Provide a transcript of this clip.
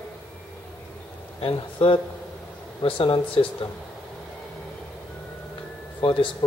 And third, resonant system. For this